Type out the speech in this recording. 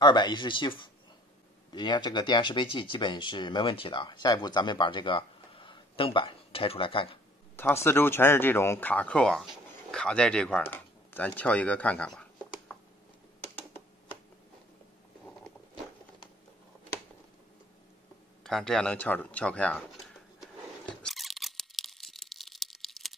217伏，人家这个电源适配器基本是没问题的啊。下一步咱们把这个灯板拆出来看看，它四周全是这种卡扣啊，卡在这块了，咱撬一个看看吧。看这样能撬开啊。